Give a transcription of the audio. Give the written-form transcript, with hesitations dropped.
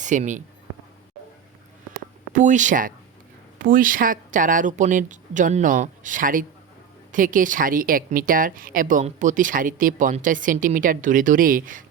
Semi. পুঁই শাক। পুঁই শাক চারা রোপণের জন্য সারি থেকে সারি 1 মিটার এবং প্রতি সারিতে 50 সেন্টিমিটার দূরে দূরে।